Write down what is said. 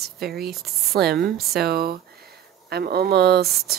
It's very slim, so I'm almost